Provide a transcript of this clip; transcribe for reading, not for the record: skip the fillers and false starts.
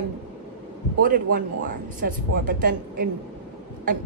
Ordered one more, so that's four, but then I